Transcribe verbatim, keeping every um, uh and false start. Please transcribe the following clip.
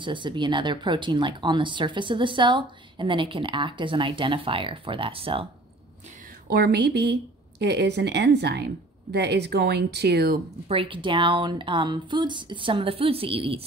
So this would be another protein like on the surface of the cell, and then it can act as an identifier for that cell. Or maybe it is an enzyme that is going to break down um, foods, some of the foods that you eat.